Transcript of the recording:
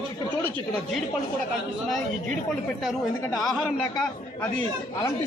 ఇక్కడ చూడొచ్చు, ఇక్కడ జీడిపళ్ళు కూడా కనిపిస్తున్నాయి. ఈ జీడిపళ్ళు పెట్టారు ఎందుకంటే ఆహారం లేక అది అలాంటి.